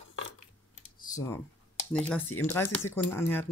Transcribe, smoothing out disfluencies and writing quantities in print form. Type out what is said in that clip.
So, ich lasse die eben 30 Sekunden anhärten.